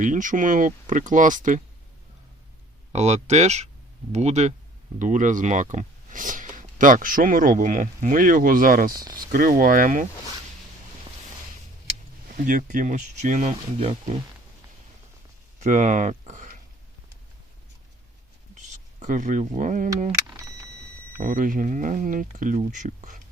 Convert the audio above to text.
По-іншому його прикласти, але теж буде дуля з маком. Так, що ми робимо? Ми його зараз вскриваємо якимось чином. Дякую. Так. Вскриваємо оригінальний ключик.